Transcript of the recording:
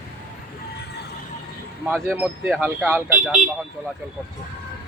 মাঝে মধ্যে হালকা হালকা যানবাহন চলাচল করছে।